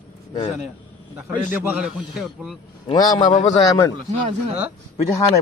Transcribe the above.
जानाया दाखालि देवबाखालि खनसे फुटबल। नङा, आं माबाबा जायामोन बिदि हानाय।